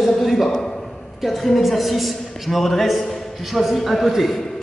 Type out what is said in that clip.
Les abdos du bas. Quatrième exercice, je me redresse, je choisis un côté.